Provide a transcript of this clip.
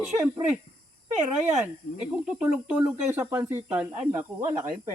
Siyempre, pera yan. Eh kung tutulog-tulog kayo sa pansitan, ay naku, wala kayong pera.